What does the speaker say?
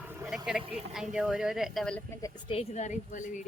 ഇടയ്ക്കിടയ്ക്ക് അതിന്റെ ഓരോരോ ഡെവലപ്മെന്റ് സ്റ്റേജ് എന്ന് പറയും പോലെ വീഡിയോ.